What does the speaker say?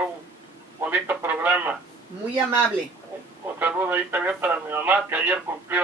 Un bonito programa. Muy amable. Un saludo ahí también para mi mamá, que ayer cumplió.